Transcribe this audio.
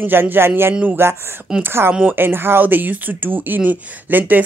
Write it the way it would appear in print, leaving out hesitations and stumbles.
Njani njani, yanuka umchamo, and how they used to do ini lento.